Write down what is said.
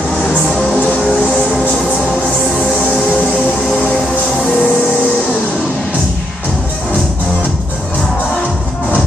(no speech)